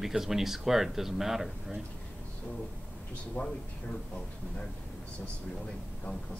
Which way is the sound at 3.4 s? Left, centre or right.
Left.